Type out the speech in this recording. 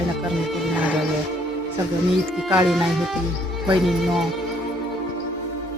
करणी केली माझ्यावर सगळं. मी इतकी काळी नाही होती बहिणींनो.